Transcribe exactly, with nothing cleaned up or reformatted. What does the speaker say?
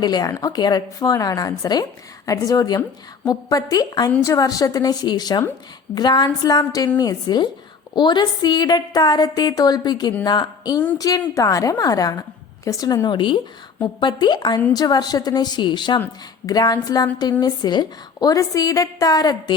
ാണ്. Okay, red fern ആണ് answer. അടുത്ത ചോദ്യം, മുപ്പത്തി അഞ്ച് വർഷത്തിന് ശേഷം ഗ്രാൻഡ് സ്ലാം ടെന്നീസിൽ ഒരു സീഡഡ് താരത്തെ തോൽപ്പിക്കുന്ന ഇന്ത്യൻ താരം ആരാണ്? ക്വസ്റ്റ്യൻ ഒന്നുകൂടി, മുപ്പത്തി അഞ്ച് വർഷത്തിന് ശേഷം ഗ്രാൻഡ് സ്ലാം ടെന്നീസിൽ ഒരു സീഡഡ് താരത്തെ.